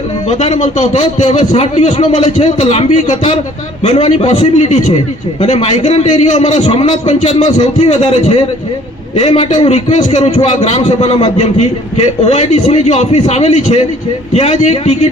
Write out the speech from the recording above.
વધારે મળતો હતો, તે હવે 60 દિવસનો મળે છે, તો લાંબી કતાર બનવાની પોસિબિલિટી છે. અને માઇગ્રન્ટ એરિયા અમારા સોમનાથ પંચાયતમાં સૌથી વધારે છે. એ માટે હું રિક્વેસ્ટ કરું છું આ ગ્રામ સભાના માધ્યમથી કે ઓઆઈડીસીની જે ઓફિસ આવેલી છે ત્યાં જ એક ટિકિટ.